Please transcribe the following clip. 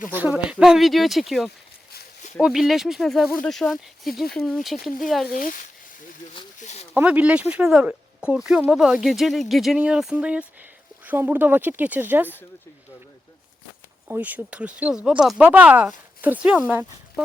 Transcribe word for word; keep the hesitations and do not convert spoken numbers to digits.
Ben video çekiyorum. O birleşmiş mezar burada şu an Siccin filminin çekildiği yerdeyiz. Ama birleşmiş mezar korkuyorum baba. Gece, gecenin yarısındayız. Şu an burada vakit geçireceğiz. Ay şu tırsıyoruz baba. Baba! Tırsıyorum ben.